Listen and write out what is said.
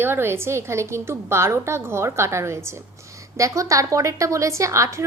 দেওয়া রয়েছে, এখানে কিন্তু 12টা ঘর কাটা রয়েছে। দেখো তারপরেরটা বলেছে 18।